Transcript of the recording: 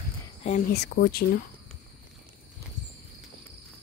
I am his coach.